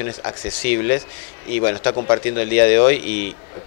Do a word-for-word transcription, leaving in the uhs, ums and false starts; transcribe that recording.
Accesibles, y bueno, está compartiendo el día de hoy y